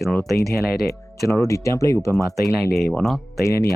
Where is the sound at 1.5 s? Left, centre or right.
Left.